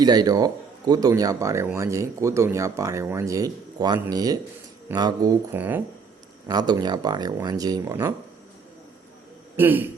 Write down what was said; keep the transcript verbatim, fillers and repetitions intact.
ကြည့်လိုက်တော့ကိုးသုညပါတယ်တစ်ချိန်ကိုးသုညပါတယ်တစ်ချိန်ကွာနှစ်ငါးကိုးခွန်ငါးသုညပါတယ်တစ်ချိန်ပေါ့နော်။